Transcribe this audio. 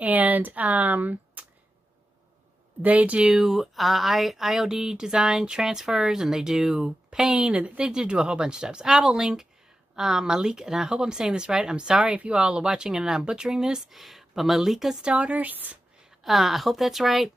And they do IOD design transfers, and they do paint, and they do a whole bunch of stuff. So I will link Maleeka, and I hope I'm saying this right. I'm sorry if you all are watching and I'm butchering this, but Malika's Daughters. I hope that's right.